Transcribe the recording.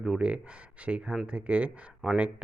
দূরে, সেইখান থেকে অনেকটা।